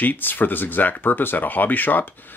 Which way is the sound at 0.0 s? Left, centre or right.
Left.